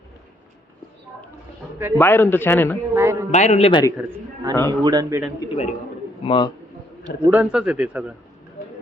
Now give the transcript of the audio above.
बाहेरून तर छान आहे ना? बाहेरून लय भारी खर्च आणि उडण बिडण किती भारी वापरतो. मग उडनच आहे ते सगळं.